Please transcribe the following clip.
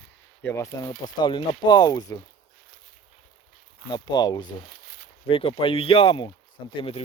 Я вас, мабуть, поставлю на паузу. На паузу. Викопаю яму сантиметрів.